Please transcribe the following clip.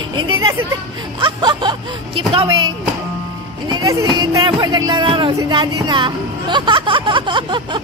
Hindi na si... Keep going. Hindi na si Trevor naglalaro. Si Daddy na.